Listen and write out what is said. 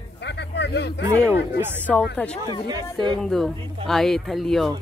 Meu, o sol tá, tipo, gritando. Aí, tá ali, ó.